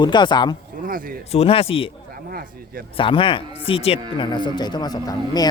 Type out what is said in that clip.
093 054 054 3547 3547 พี่น้องนะสนใจโทรมาสอบถามแม่